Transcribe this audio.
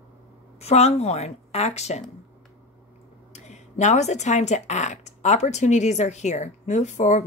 Pronghorn, action. Now is the time to act. Opportunities are here. Move forward.